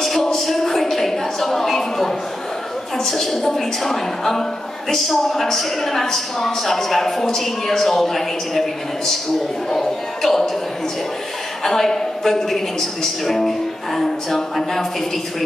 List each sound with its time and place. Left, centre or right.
0.0 s a sound: centre
3.0 s a woman's voice: centre
11.6 s a woman's voice: centre